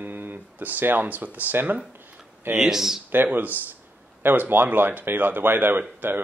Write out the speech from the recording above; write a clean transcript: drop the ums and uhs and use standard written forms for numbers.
The sounds with the salmon, and yes, that was mind blowing to me. Like the way they were.